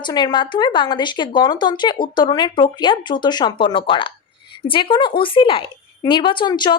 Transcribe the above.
নির্বাচনের মাধ্যমে বাংলাদেশকে গণতন্ত্রে উত্তরণের প্রক্রিয়া দ্রুত সম্পন্ন করা। যে কোনো উসিলায় নির্বাচন।